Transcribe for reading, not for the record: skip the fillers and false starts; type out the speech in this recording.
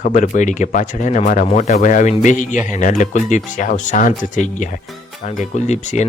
ખબર પડી કે પાછળ હે ને મારા મોટા ભાઈ આવીને બેસી ગયા છે ને, એટલે કુલદીપસિંહ હાવ શાંત થઈ ગયા છે. કારણ કે કુલદીપસિંહ.